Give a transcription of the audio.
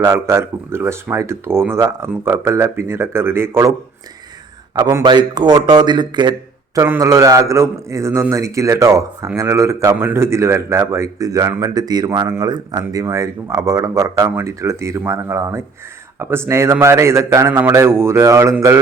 ആൾക്കാർക്കും ഇതൊരു വിഷമമായിട്ട് തോന്നുക. അതൊന്നും കുഴപ്പമില്ല, പിന്നീടൊക്കെ റെഡി ആയിക്കോളും. അപ്പം ബൈക്ക് ഓട്ടോ ഇതിൽ കയറ്റണം എന്നുള്ളൊരാഗ്രഹം ഇതൊന്നും എനിക്കില്ല കേട്ടോ. അങ്ങനെയുള്ളൊരു കമൻറ്റും ഇതിൽ വരണ്ട. ബൈക്ക് ഗവൺമെൻറ് തീരുമാനങ്ങൾ അന്തിമമായിരിക്കും, അപകടം കുറക്കാൻ വേണ്ടിയിട്ടുള്ള തീരുമാനങ്ങളാണ്. അപ്പോൾ സ്നേഹിതന്മാരെ, ഇതൊക്കെയാണ് നമ്മുടെ ഊരാളുങ്കൽ.